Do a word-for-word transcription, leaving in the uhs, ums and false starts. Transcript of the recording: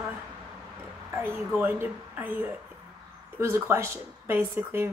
Are you going to, are you, it was a question, basically.